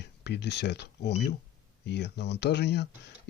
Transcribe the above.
50 омів є навантаження.